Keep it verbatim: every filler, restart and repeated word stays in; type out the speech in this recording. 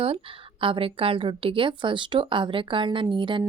ಅವರೆಕಾಳು ರೊಟ್ಟಿಗೆ ಫಸ್ಟು ಅವರೆಕಾಳನ್ನ ನೀರನ್ನು.